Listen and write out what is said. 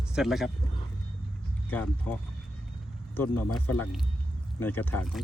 เสร็จแล้วครับ การเพาะ ต้นหน่อไม้ฝรั่ง ในกระถางของ